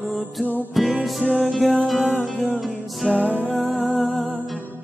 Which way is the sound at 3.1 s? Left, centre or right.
Left.